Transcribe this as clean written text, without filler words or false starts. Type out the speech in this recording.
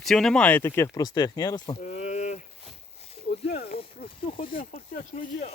Псів немає таких простих, ні, Руслан? Один, простух один фактично є.